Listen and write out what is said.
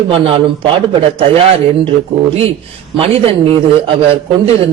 வேண்டுமானாலும் பாடுபட தயார் என்று கூறி மனிதன் மீது அவர் கொண்டிருந்த.